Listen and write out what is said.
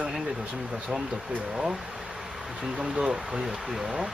굉장히 좋습니다. 소음도 없고요. 진동도 거의 없고요.